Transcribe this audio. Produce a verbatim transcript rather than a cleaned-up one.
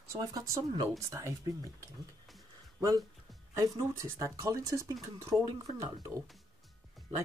So I've got some notes that I've been making. Well, I've noticed that Collins has been controlling Ronaldo like